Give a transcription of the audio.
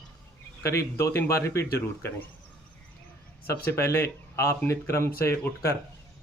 करीब 2-3 बार रिपीट जरूर करें। सबसे पहले आप नित्यक्रम से उठकर।